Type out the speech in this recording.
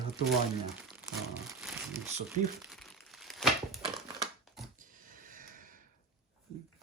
Готування супів.